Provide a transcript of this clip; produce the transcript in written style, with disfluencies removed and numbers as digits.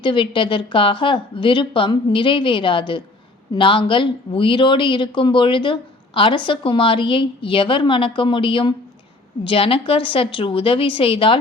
விட்டதற்காக விருப்பம் நிறைவேறாது. நாங்கள் உயிரோடு இருக்கும் பொழுது அரசகுமாரியை எவர் மணக்க முடியும்? ஜனகர் சற்று உதவி செய்தால்.